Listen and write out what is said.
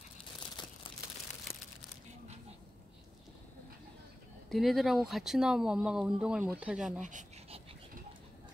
니네들하고 같이 나오면 엄마가 운동을 못 하잖아.